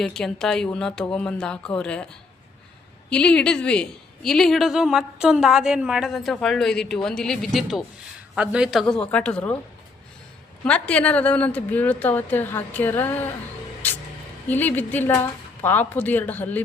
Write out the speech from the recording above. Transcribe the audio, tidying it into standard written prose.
ಅಂತ ಇವನ್ನ ತೊಗೊಂಬಂದು ಹಾಕವ್ರೆ. ಇಲಿ ಹಿಡಿದ್ವಿ. ಇಲಿ ಹಿಡಿದು ಮತ್ತೊಂದು ಅದೇನು ಮಾಡೋದಂತೇಳಿ ಹೊಳ್ಳಿ ಒಯ್ದಿಟ್ಟಿವಿ. ಒಂದು ಇಲಿ ಬಿದ್ದಿತ್ತು, ಅದನ್ನೊಯ್ದು ತೆಗೆದು ಒಕ್ಕಾಟಿದ್ರು. ಮತ್ತೇನಾರು ಅದಾವನಂತ ಬೀಳ್ತಾವತ್ತೇಳಿ ಹಾಕ್ಯಾರ. ಇಲಿ ಬಿದ್ದಿಲ್ಲ. ಪಾಪದ ಎರಡು ಹಲ್ಲಿ.